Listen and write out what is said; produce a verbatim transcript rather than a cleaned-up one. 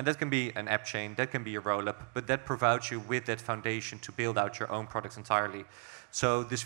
And that can be an app chain, that can be a rollup, but that provides you with that foundation to build out your own product entirely. So this